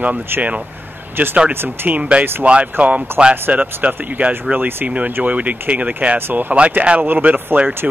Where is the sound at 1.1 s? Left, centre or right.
Right.